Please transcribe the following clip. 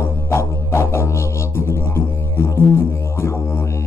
(no speech)